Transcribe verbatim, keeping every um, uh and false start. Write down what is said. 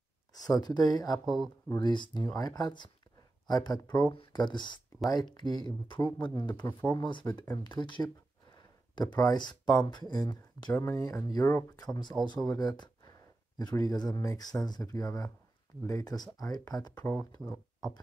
So today Apple released new iPads. iPad Pro got a slightly improvement in the performance with M two chip. The price bump in Germany and Europe comes also with it. It really doesn't make sense if you have a latest iPad Pro to up.